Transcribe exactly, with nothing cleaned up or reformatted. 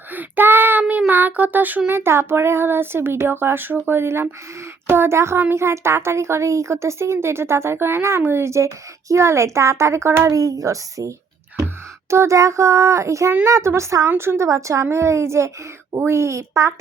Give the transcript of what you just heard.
তাই আমি মা কথা শুনে তারপরে হলো হচ্ছে ভিডিও করা শুরু করে দিলাম। তো দেখো আমি এখানে তাড়াতাড়ি করে ই করতেছি, কিন্তু এটা তাড়াতাড়ি করে না, আমি ওই যে কী বলে তাড়াতাড়ি করার ই করছি। তো দেখো এখানে না তোমার সাউন্ড শুনতে পাচ্ছ, আমি ওই যে ওই পাতা।